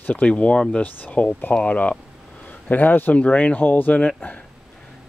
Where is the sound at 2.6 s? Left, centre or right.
Left.